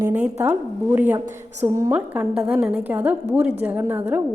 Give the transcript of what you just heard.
நினைத்தால் பூரியாம். சும்மா கண்டதை நினைக்காத, பூரி ஜெகநாதரை.